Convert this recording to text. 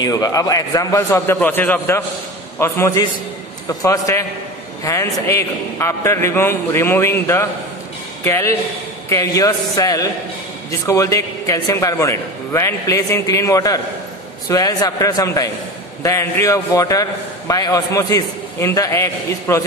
होगा। अब examples of the process of the osmosis, तो first है hen's egg after removing the calcareous shell, जिसको बोलते हैं calcium carbonate, when place in clean water swells after some time. The entry of water by osmosis in the egg is process.